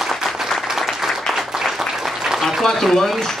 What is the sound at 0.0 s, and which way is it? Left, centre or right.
Applause, centre.